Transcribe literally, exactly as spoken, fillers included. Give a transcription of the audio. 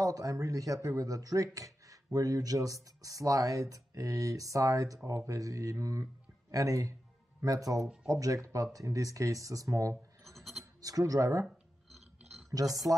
I'm really happy with the trick where you just slide a side of a, any metal object, but in this case a small screwdriver. Just slide.